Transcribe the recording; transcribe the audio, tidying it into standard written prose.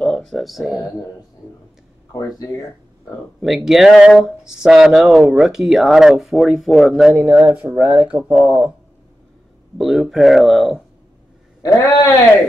Bucks I've seen. I've never seen him. Corey Seager? No. Miguel Sano, rookie auto, 44 of 99 for Radical Paul. Blue parallel. Hey!